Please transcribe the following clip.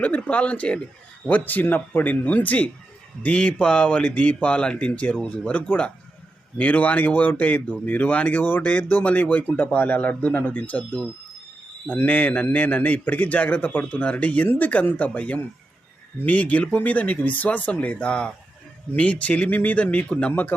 మీరు పాలన చేయండి. వచ్చినప్పటి నుంచి దీపావళి దీపాలు అంటించే రోజు వరకు కూడా మీరు వానికి ఓటేయద్దు, మీరు వానికి ఓటేయద్దు, మళ్ళీ వైకుంఠపాళి అలద్దు, నన్ను దించద్దు, నన్నే నన్నే నన్నే ఇప్పటికీ జాగ్రత్త పడుతున్నారంటే ఎందుకంత భయం? మీ గెలుపు మీద మీకు విశ్వాసం లేదా? మీ చెలిమి మీద మీకు నమ్మకం?